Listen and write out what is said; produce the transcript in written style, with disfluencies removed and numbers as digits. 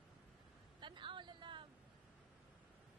Tanaw lalab.